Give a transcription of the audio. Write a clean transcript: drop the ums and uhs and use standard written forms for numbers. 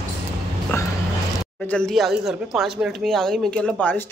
मैं जल्दी आ गई घर पे, 5 मिनट में ही आ गई। मैं क्या बारिश।